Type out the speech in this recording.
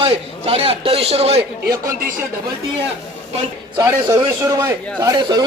2850 रुपये, 2900 double T, पण 2650 रुपये, 26.5.